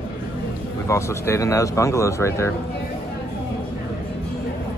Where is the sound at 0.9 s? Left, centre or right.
Centre.